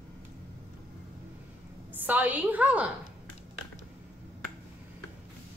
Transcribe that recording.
Só ir enrolando.